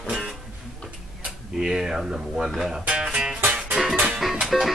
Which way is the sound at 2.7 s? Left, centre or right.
Right.